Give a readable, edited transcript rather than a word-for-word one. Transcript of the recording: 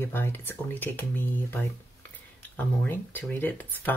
It's only taken me about a morning to read it. It's